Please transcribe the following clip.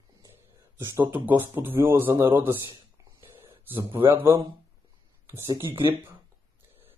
Защото Господ воюва за народа си. Заповядвам всеки грип.